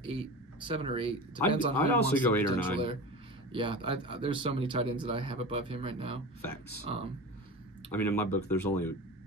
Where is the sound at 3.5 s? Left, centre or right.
Centre.